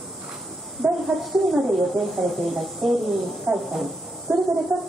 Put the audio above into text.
第8組まで予定されています。競輪1回戦、それぞれ各